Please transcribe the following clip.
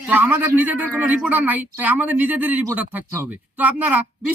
তো আমাদের নিজেদের কোনো রিপোর্টার নাই, তাই আমাদের নিজেদের রিপোর্টার থাকতে হবে। তো আপনারা।